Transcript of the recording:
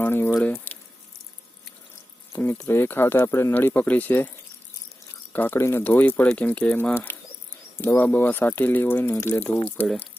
પાણી વડે. તો મિત્રો, એક હાથે આપણે નળી પકડી છે. કાકડીને ધોવી પડે, કેમ કે એમાં દવા બવા છાંટેલી હોય ને, એટલે ધોવું પડે.